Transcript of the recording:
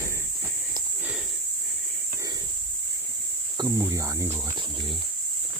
끝물이 아닌 것 같은데.